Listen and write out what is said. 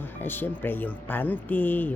Ay, syempre, yung panty,